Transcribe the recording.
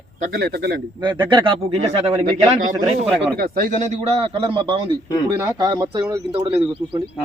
తగ్గలేండి. దగ్గర కాపు, గింజ శాతం అని మీకు ఎలా అనిపిస్తుంది రైతు పరంగా? సైజ్ అనేది కూడా కలర్ మా బాగుంది. ఇప్పుడు మచ్చ కూడా గింత కూడా లేదు, ఇగో చూసుకోండి.